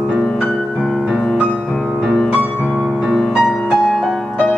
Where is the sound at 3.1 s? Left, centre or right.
Centre.